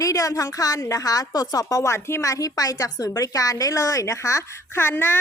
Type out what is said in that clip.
ที่เดิมทั้งคันนะคะ ตรวจสอบประวัติที่มาที่ไปจากศูนย์บริการได้เลยนะคะ คันหน้า